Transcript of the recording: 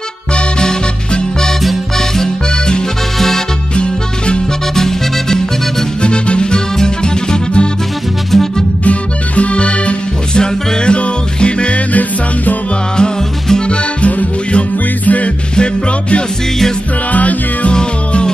José Alfredo Jiménez Sandoval, orgullo fuiste de propios y extraños.